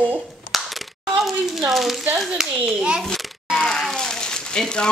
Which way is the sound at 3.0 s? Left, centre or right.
Centre.